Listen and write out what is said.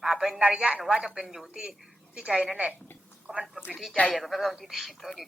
เป็นอริยะหนูว่าจะเป็นอยู่ที่ใจนั่นแหละ ก็มันอยู่ที่ใจอะก็ต้องที่ต้องอยู่